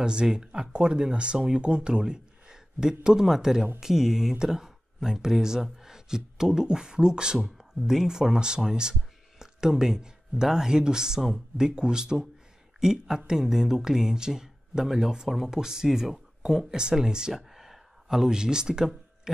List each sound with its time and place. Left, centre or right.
0.0 s speech: centre
7.3 s speech: centre